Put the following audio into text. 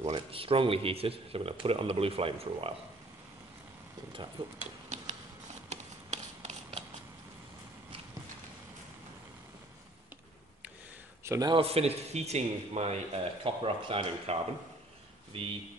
We want it strongly heated, so I'm going to put it on the blue flame for a while. So now I've finished heating my copper oxide and carbon. The